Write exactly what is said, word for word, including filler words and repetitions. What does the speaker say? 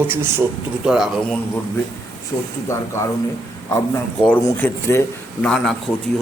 প্রচুর শত্রুতার আগমন ঘটবে। শত্রুতার কারণে আপনার কর্মক্ষেত্রে নানা ক্ষতি।